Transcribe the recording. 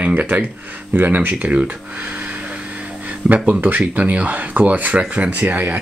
Rengeteg, mivel nem sikerült bepontosítani a kvarc frekvenciáját.